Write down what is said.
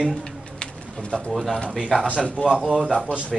Punta po na, may kakasal po ako, tapos may